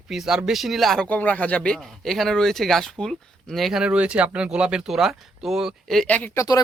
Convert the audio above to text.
Piece, আর বেশি নিলে আরো কম রাখা যাবে। এখানে রয়েছে ঘাসফুল, এখানে রয়েছে আপনার গোলাপের তোড়া। তো এক একটা তোড়া।